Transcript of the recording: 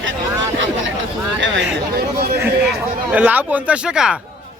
লাউ 50 টাকা।